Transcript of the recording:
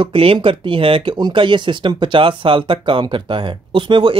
Claim करती हैं कि उनका ये सिस्टम 50 साल तक काम करता है। उसमें वो